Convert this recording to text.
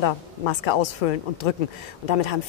Maske ausfüllen und drücken. Und damit haben